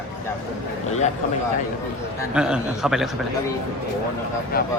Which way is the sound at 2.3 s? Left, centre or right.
Centre.